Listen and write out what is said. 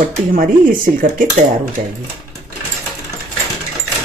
पट्टी हमारी ये सिल करके तैयार हो जाएगी।